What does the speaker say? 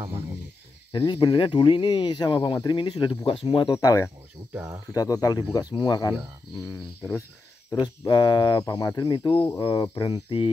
Gitu. Jadi sebenarnya dulu ini sama Bang Madrim ini sudah dibuka semua total ya? Oh, sudah. Sudah total dibuka semua kan? Ya. Terus Bang Madrim itu berhenti.